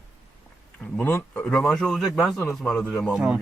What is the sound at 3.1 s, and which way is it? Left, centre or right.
Speech, centre.